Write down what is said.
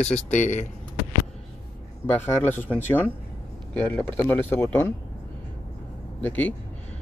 Es bajar la suspensión, que apretándole este botón de aquí.